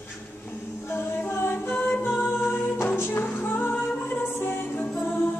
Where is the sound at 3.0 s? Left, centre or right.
Left.